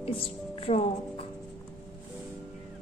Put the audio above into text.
Stroke.